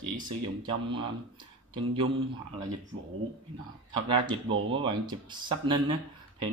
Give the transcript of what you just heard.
Chỉ sử dụng trong chân dung hoặc là dịch vụ. Thật ra dịch vụ các bạn chụp sharpening á thì.